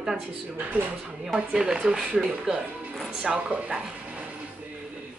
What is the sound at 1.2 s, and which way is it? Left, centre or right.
Speech, centre.